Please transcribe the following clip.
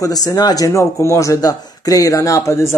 Da se nađe nov ko može da kreira napade za